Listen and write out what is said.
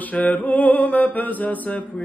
Cherum me pesesse.